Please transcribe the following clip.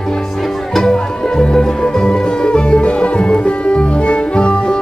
(no speech)